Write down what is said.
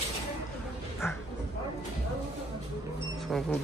So